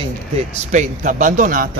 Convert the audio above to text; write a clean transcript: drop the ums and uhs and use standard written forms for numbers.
Spenta, abbandonata.